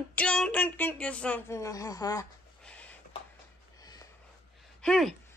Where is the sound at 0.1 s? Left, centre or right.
Centre.